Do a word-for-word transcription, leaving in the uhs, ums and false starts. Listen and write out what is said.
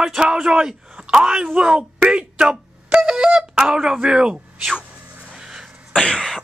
Towsley, I will beat the beep out of you!